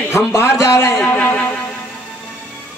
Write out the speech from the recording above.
हम बाहर जा रहे हैं।